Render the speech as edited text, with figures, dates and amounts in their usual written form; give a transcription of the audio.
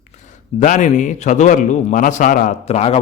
దానిని చదువర్లు మనసారా త్రాగ.